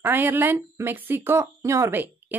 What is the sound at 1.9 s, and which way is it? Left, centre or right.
Speech, right.